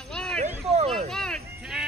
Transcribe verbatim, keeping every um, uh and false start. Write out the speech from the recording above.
Straight forward.